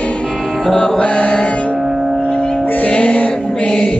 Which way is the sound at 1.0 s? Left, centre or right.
Left.